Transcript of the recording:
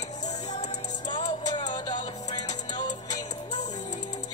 Small world, all her friends know of me.